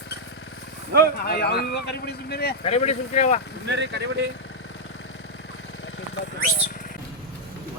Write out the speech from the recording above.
ಯಾವ ಕರಿಬಿಡಿ ಸುಮ್ಮನೆ. ಕರಿಬಿಡಿ ಸುಮ್ಕಿರವ. ಸುಮ್ಮನೆ ಕರಿಬಿಡಿ.